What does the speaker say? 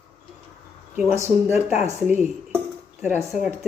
किंवा सुंदरता असली तर असं वाटतं.